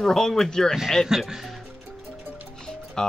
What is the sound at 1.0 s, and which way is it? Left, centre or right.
Speech, centre.